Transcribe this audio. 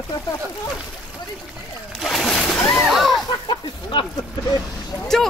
What did you do? Don't.